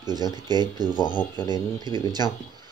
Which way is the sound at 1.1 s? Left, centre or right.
Centre.